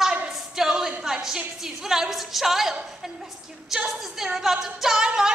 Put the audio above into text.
I was stolen by gypsies when I was a child and rescued just as they were about to tie my